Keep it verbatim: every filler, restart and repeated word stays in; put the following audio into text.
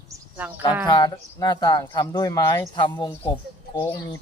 หลังคา หลังคาหน้าต่างทำด้วยไม้ทำวงกบโค้งมี